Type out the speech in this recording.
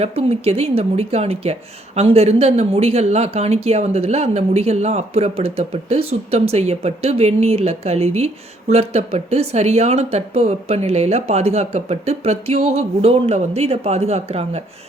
சிறப்பு மிக்கது இந்த முடிக்காணிக்கை. அங்கேருந்து அந்த முடிகள்லாம் காணிக்கையாக வந்ததில் அந்த முடிகள்லாம் அப்புறப்படுத்தப்பட்டு சுத்தம் செய்யப்பட்டு வெந்நீரில் கழுவி உலர்த்தப்பட்டு சரியான தட்ப வெப்பநிலையில் பாதுகாக்கப்பட்டு பிரத்யோக குடோனில் வந்து இதை பாதுகாக்கிறாங்க.